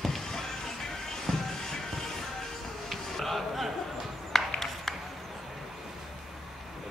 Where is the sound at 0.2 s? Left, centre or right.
Centre.